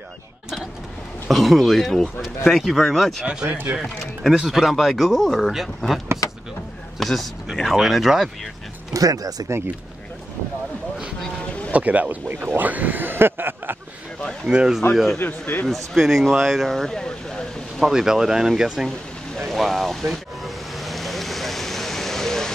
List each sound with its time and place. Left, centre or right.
1.3 s speech: centre
3.4 s speech: right
3.8 s speech: centre
7.0 s a man's voice: centre
8.9 s speech: right
11.7 s speech: right
14.4 s speech: centre
15.1 s speech: left
15.6 s speech: centre
17.8 s speech: centre
18.9 s a sound: centre